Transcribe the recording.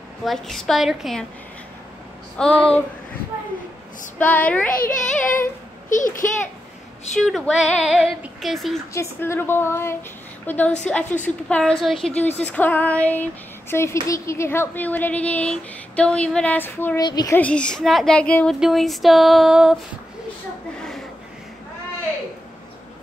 Like Spider can. Oh, Spider Aiden! He can't shoot a web because he's just a little boy with no actual superpowers. All he can do is just climb. So if you think you can help me with anything, don't even ask for it because he's not that good with doing stuff. Please shut the hell up. Hey!